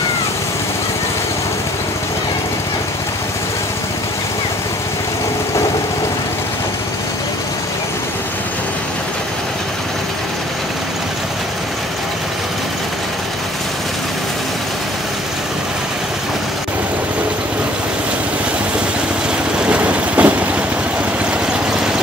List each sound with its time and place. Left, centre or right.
19.6 s vehicle: centre
21.7 s vehicle: centre